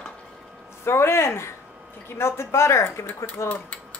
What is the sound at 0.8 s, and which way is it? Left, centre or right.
Speech, left.